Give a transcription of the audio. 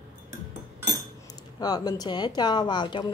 Rồi mình sẽ cho vào trong.